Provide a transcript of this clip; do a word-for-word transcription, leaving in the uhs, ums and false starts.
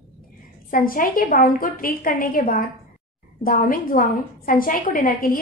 सनशाई के बाउंड को ट्रीट करने के बाद दाओमिंग जुआंग सनशाई को डिनर के लिए।